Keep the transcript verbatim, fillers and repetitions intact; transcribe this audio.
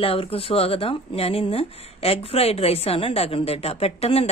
എല്ലാവർക്കും സ്വാഗതം. ഞാൻ ഇന്ന് egg fried rice ആണ് ഉണ്ടാക്കുന്നത് കേട്ടോ. പെട്ടെന്ന്.